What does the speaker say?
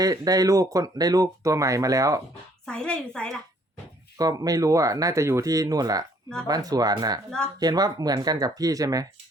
ได้ลูกคนได้ลูกตัวใหม่มาแล้ว ใสเลยอยู่ใสล่ะ ก็ไม่รู้อ่ะ น่าจะอยู่ที่นู่นแหละ เนอะ บ้านสวนอ่ะ เหรอ เห็นว่าเหมือนกันกับพี่ใช่ไหม